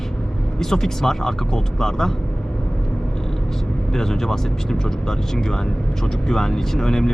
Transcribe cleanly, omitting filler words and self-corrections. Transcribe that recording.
Isofix var arka koltuklarda. İşte biraz önce bahsetmiştim, çocuklar için çocuk güvenliği için önemli.